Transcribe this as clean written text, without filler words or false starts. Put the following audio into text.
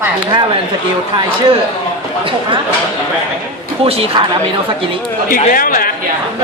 15 van skill ทายชื่อ ผู้ชี้ขาดอาเมโนสกิริ อีกแล้วแหละ